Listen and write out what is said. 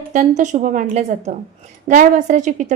अत्यंत शुभ मानलं जातं. गाय वासराची पितळ.